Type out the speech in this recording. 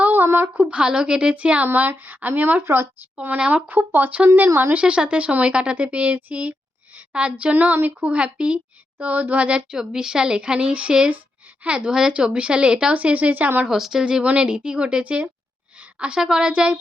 আমার খুব ভালো কেটেছে। আমি আমার মানে আমার খুব পছন্দের মানুষের সাথে সময় কাটাতে পেরেছি, তার জন্য আমি খুব হ্যাপি। তো 2024 সাল এখানেই শেষ। হ্যাঁ, 2024 সালে এটাও শেষ হয়েছে, আমার হোস্টেল জীবনের ইতি ঘটেছে। আশা করা যায়।